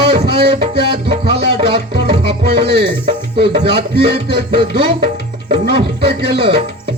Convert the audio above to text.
साहेब त्या दुखाला डॉक्टर सापडले, तो जातीयतेचं दुःख नष्ट केलं.